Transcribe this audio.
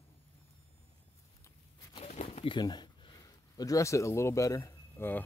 You can address it a little better.